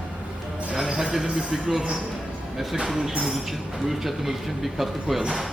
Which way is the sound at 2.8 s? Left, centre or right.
Centre.